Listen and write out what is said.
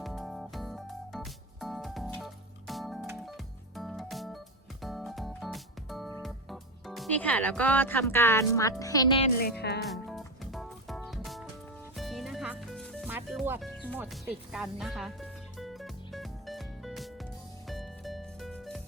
นี่ค่ะ แล้วก็ทำการมัดให้แน่นเลยค่ะ นี่นะคะ มัดลวดทั้งหมดติดกันนะคะ